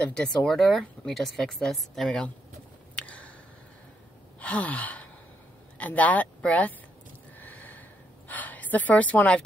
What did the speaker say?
Of disorder. Let me just fix this. There we go. And that breath is the first one I've